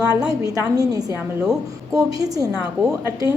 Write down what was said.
ကလိုက်ပြီးတားမြစ်နေစရာမလိုကိုဖြစ်ချင်တာကိုအတင်း။